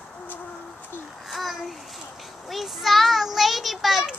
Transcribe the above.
We saw a ladybug.